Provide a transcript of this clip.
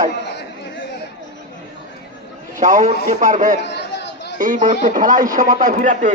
শাওন কে পারবেন এই মুহূর্তে খেলায় সমতা ফিরাতে?